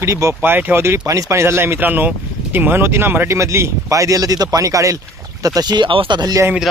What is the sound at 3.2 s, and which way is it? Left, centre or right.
Speech, right.